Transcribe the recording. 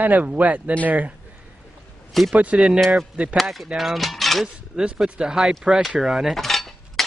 Kind of wet. Then he puts it in there, they pack it down. This puts the high pressure on it.